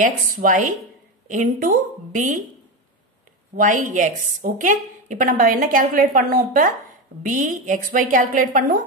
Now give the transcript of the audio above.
X Y into B Y X. Okay, இப்போ நம்ம என்ன கால்குலேட் பண்ணோம்? இப்போ B X Y calculate பண்ணோம்.